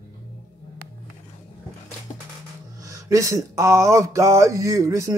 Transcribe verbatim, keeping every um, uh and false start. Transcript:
Listen, I've got you. Listen.